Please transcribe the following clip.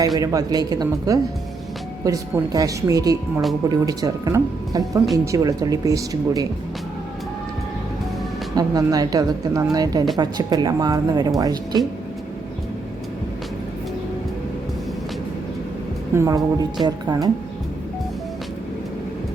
വരുമ്പോൾ അതിലേക്ക് നമുക്ക് ഒരു സ്പൂൺ കാശ്മീരി മുളക് പൊടി കൂടി ചേർക്കണം. അല്പം ഇഞ്ചി വെളുത്തുള്ളി പേസ്റ്റും കൂടി. അപ്പം നന്നായിട്ട് അതൊക്കെ നന്നായിട്ട് അതിന്റെ പച്ചപ്പെല്ലാം മാറുന്ന വരെ വഴറ്റി മുളക് പൊടി ചേർക്കുകയാണ്.